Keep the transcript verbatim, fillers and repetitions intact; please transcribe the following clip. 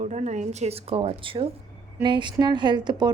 కూడా నయం చేసుకోవచ్చు. National health.